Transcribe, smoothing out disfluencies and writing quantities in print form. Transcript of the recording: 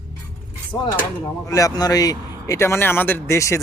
চলে আলহামদুলিল্লাহ আমার। তাহলে আপনার ওই এটা মানে আমাদের দেশে।